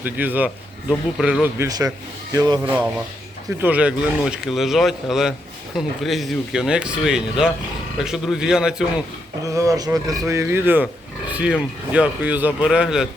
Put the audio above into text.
Тоді за добу прирост більше кілограма. Ці теж як линочки лежать, але грязюки, вони як свині. Да? Так що, друзі, я на цьому буду завершувати своє відео. Всім дякую за перегляд.